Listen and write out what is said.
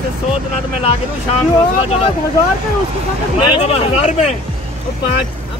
100 तो ना तो मैं ला के दूँ शाम को, सुबह चलो। 1000 रुपए उसके साथ। बाबा 1000 रुपए और 5।